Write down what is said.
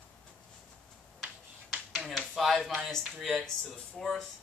And we have 5 minus 3x to the fourth.